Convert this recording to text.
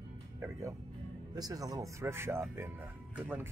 There we go. This is a little thrift shop in Goodland,